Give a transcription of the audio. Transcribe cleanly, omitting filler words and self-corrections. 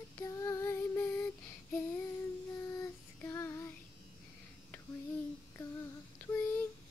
Diamond in the sky. Twinkle, twinkle.